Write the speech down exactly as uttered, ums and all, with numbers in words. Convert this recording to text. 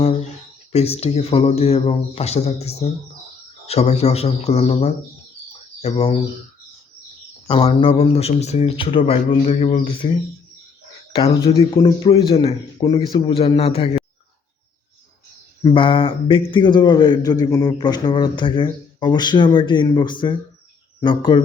পেজটিকে ফলো দিয়ে এবং পাশে থাকতেছেন, সবাইকে অসংখ্য ধন্যবাদ। এবং আমার নবম দশম শ্রেণীর ছোটো ভাই বোনদেরকে বলতেছি, কারো যদি কোনো প্রয়োজনে কোনো কিছু বোঝার না থাকে বা ব্যক্তিগতভাবে যদি কোনো প্রশ্ন করার থাকে, অবশ্যই আমাকে ইনবক্সে নক করবে।